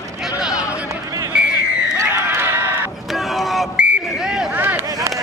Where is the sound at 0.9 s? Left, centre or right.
Right.